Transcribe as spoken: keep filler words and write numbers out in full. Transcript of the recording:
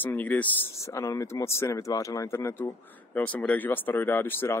Jsem nikdy s anonymitu moc si nevytvářel na internetu. Jo, jsem odjakživa steroida, když si rád.